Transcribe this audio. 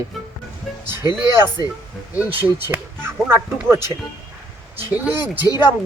ছেলে আছে, এই সেই ছেলে, সোনার টুকরো ছেলে। ছেলে যেইরাম।